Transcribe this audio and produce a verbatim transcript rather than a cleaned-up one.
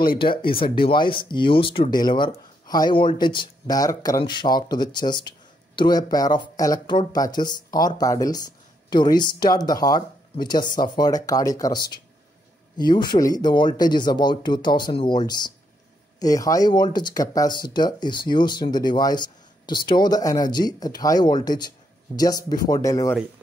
Defibrillator is a device used to deliver high voltage direct current shock to the chest through a pair of electrode patches or paddles to restart the heart which has suffered a cardiac arrest. Usually the voltage is about two thousand volts. A high voltage capacitor is used in the device to store the energy at high voltage just before delivery.